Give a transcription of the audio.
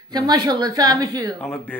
Sen maşallah, sana bir şey yok. Ama.